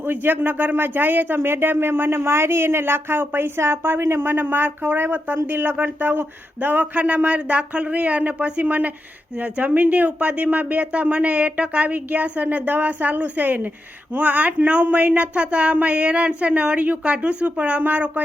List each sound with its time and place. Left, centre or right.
0.0 s speech: right
1.4 s speech: right